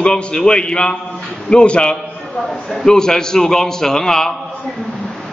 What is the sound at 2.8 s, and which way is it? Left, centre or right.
A man's voice, centre.